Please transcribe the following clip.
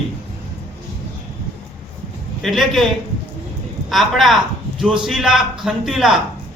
એટલે કે આપણા જોશીલા ખંતીલા.